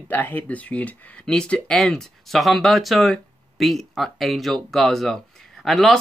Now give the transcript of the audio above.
I hate this feud. Needs to end. So Humberto beat Angel Garza. And last